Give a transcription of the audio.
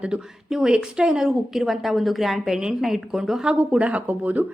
ನೀವು ಎಕ್ಸ್ಟ್ರಾ ಏನಾದ್ರು ಹುಕ್ಕಿರುವಂಥ ಒಂದು ಗ್ರ್ಯಾಂಡ್ ಪೆಂಡೆಂಟ್ನ ಇಟ್ಕೊಂಡು ಹಾಗೂ ಕೂಡ ಹಾಕೋಬೋದು.